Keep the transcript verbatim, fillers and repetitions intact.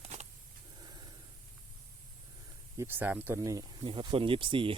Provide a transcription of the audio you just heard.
ยี่สิบสามต้นนี้นี่ครับต้นยี่สิบสี่